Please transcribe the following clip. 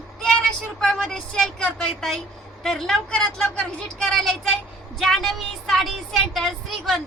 1300 रुपयामध्ये सेल करतोय ताई. तर लवकरात लवकर व्हिजिट करायला यायचंय, जान्हवी साडी सेंटर, श्रीगोंदा.